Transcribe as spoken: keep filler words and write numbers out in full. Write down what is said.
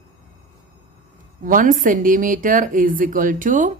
One centimetre is equal to.